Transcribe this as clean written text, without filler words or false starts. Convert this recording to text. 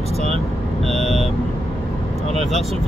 Time. I don't know if that's something.